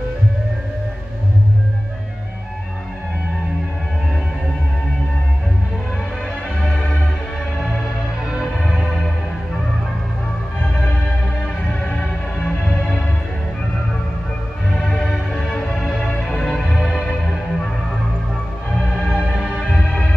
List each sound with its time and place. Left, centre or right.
11.8 s music: left
14.8 s music: centre
19.0 s music: centre
19.4 s music: centre